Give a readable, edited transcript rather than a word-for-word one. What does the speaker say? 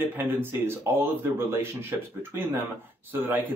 Dependencies, all of the relationships between them, so that I can